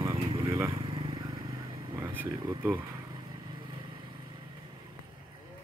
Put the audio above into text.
Alhamdulillah masih utuh.